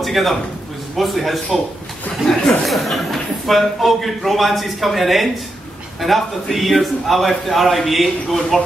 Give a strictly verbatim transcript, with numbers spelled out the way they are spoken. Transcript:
Together. It was mostly his fault. But all good romances come to an end, and after three years I left the R I B A to go and work.